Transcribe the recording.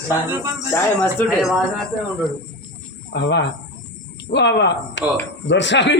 చాయ్ మస్తు ఉంటుంది. వాసన ఉండడు. అవా వా వా. ఓ. దొరసాని.